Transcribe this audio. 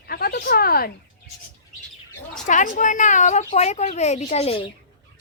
আর কতক্ষণ? স্নান করে না, আবার পরে করবে বিকালে।